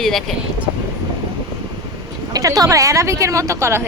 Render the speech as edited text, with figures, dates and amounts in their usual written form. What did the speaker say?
দেখেন, এটা তো আবার অ্যারাবিকের মতো করা।